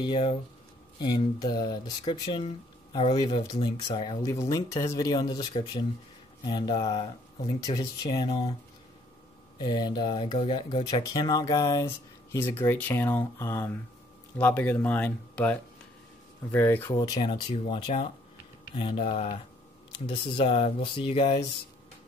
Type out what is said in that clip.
Video in the description. I will leave a link, sorry. I will leave a link to his video in the description and a link to his channel. And go check him out, guys. He's a great channel. A lot bigger than mine, but a very cool channel to watch out. And this is, we'll see you guys.